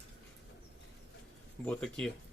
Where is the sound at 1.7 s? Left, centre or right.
Centre.